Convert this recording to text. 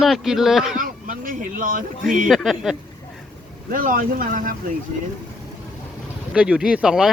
น่ากินเลย เอ้ามันไม่เห็นลอยสักที แล้วลอยขึ้นมาแล้วครับหนึ่งชิ้น ก็อยู่ที่